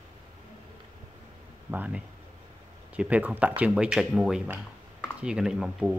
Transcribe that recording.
បាទនេះជាភេទកុងតាក់ជើង 3.1 បាទជាកនិចបំពូល។